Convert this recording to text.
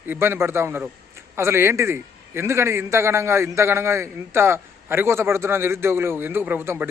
ఇబ్బంది పడుతూ ఉన్నారు. అసలు ఏంటిది? ఎందుకని ఇంత ఘనంగా ఇంత అరిగోస పడుతున్న నిరుద్యోగులు ఎందుకు ప్రభుత్వం?